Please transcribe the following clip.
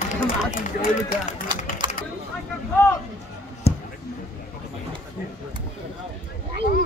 Martin gelbe Karte.